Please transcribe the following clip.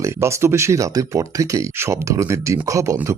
বাস্তবে সেই রাতের পর থেকেই সব ধরনের ডিম খাওয়া বন্ধ।